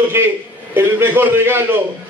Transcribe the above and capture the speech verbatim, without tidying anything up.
Que el mejor regalo.